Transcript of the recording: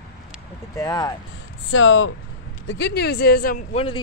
Look at that. So the good news is I'm one of the